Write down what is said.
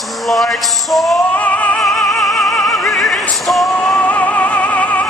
Like soaring stars.